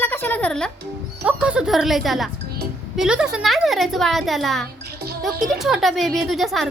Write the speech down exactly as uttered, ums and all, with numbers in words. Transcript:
कशाला धरलं? ओ, कसं धरलंय त्याला? पिलू, तसं नाही धरायचं बाळा त्याला. तो किती छोटा बेबी आहे तुझ्यासारखा.